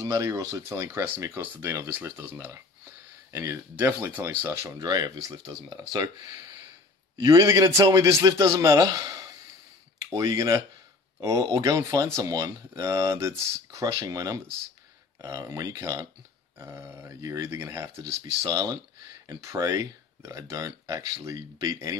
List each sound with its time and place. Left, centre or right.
0.0 s speech: right
4.7 s speech: right
7.2 s speech: right
18.2 s speech: right